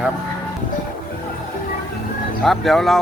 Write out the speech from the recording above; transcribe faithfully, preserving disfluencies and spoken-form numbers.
ครับ ครับเดี๋ยวเรา